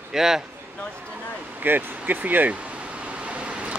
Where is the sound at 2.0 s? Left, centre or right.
Right.